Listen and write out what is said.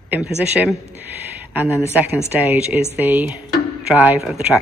In position. And then the second stage is the drive of the track.